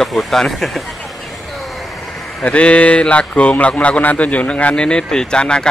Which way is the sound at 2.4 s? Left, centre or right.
Left.